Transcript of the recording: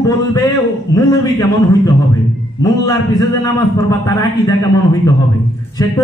বলবে মৌলবী কেমন হইতে হবে, মোল্লার পিছে যে নামাজ পড়বা তার আকীদা কেমন হইতে হবে, সে।